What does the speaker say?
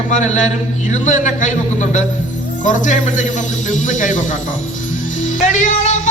എല്ലാരും ഇരുന്ന് തന്നെ കൈ വെക്കുന്നുണ്ട്. കുറച്ച് കഴിയുമ്പോഴത്തേക്കും നമുക്ക് നിന്ന് കൈ വെക്കാം കേട്ടോ. റെഡിയാണോ?